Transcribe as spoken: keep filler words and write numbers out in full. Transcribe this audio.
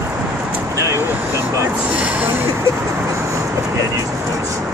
Now you owe him ten bucks. Yeah, use it twice.